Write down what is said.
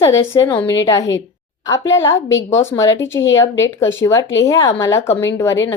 सदस्य नॉमिनेट आहेत. आपल्याला बिग बॉस मराठीची ही अपडेट कशी वाटली हे आम्हाला कमेंटद्वारे.